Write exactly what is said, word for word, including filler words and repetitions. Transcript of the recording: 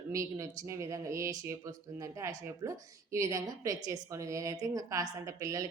మీకు నచ్చిన విధంగా ఏ షేప్ వస్తుందంటే ఆ షేప్లో ఈ విధంగా ప్రెస్ చేసుకోండి. నేనైతే ఇంకా కాస్తంత పిల్లలకి.